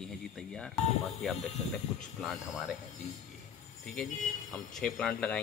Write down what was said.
है जी तैयार। बाकी आप देख सकते हैं कुछ प्लांट हमारे हैं जी ये, ठीक है जी। हम 6 प्लांट लगाएंगे।